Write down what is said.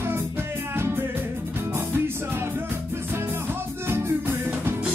BMW. Avisa løper seg, det hadde du med.